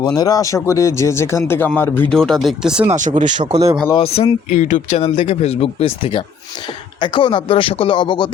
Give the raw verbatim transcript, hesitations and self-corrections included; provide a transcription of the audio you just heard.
বোনেরা, আশা করি যে যেখান থেকে আমার ভিডিওটা দেখতেছেন, আশা করি সকলে ভালো আছেন, ইউটিউব চ্যানেল থেকে, ফেসবুক পেজ থেকে। এখন আপনারা সকলে অবগত।